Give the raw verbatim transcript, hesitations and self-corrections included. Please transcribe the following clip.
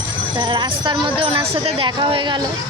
তা রাস্তার মধ্যে ওনার সাথে দেখা হয়ে গেল।